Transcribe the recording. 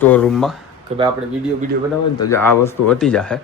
Store રૂમમાં કે ભાઈ આપણે વીડિયો બનાવવો ને તો જો આ વસ્તુ હટી જશે.